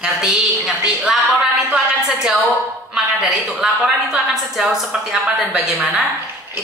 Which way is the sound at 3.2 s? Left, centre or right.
Centre.